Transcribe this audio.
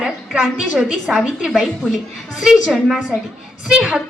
क्रांतीज्योती सावित्रीबाई फुले. स्त्री जन्मासाठी, स्त्री हक्क.